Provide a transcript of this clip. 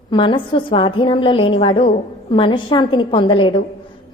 మనస్సు స్వాధీనంలో లేనివాడు మనశ్శాంతిని పొందలేడు.